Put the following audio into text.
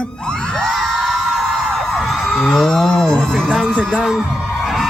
โอ้ เสียงดังเสียงดัง